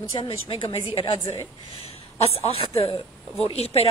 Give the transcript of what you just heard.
Պատմութեան մէջ մէկը մեզի ըրած է, աս ախտը, որ իր։